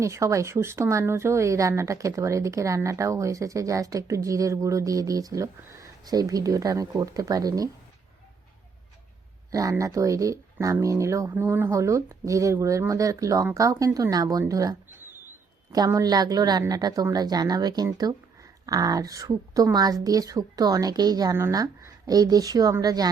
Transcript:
সবাই সুস্থ মানুষও এই রান্নাটা খেতে পারে। এদিকে রান্নাটাও হয়ে এসেছে, জাস্ট একটু জিরের গুঁড়ো দিয়ে দিয়েছিল, সেই ভিডিওটা আমি করতে পারিনি। রান্না তৈরি, নামিয়ে নিল। নুন, হলুদ, জিরের গুঁড়ো, এর মধ্যে লঙ্কাও কিন্তু না বন্ধুরা। কেমন লাগলো রান্নাটা তোমরা জানাবে কিন্তু। আর শুক্তো মাছ দিয়ে শুক্তো অনেকেই জানো না, এই দেশীয় আমরা জানি।